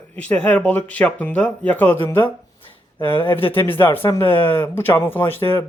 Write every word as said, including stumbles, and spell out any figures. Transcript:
İşte her balık şey yaptığımda, yakaladığımda e, evde temizlersem e, bıçağımı falan işte.